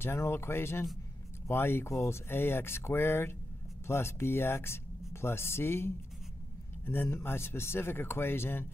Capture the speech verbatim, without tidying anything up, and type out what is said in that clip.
General equation, y equals ax squared plus bx plus c. And then my specific equation.